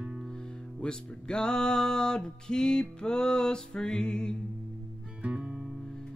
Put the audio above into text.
Whispered, God will keep us free.